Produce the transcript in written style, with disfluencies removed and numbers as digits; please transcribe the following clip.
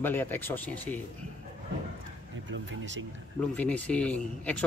Coba lihat exhaustnya sih. Ini belum finishing. Belum finishing.